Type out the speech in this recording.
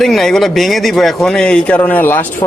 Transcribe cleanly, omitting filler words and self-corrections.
না, এগুলো ভেঙে দিব এখন, এই কারণে লাস্ট।